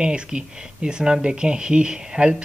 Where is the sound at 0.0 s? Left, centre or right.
Right.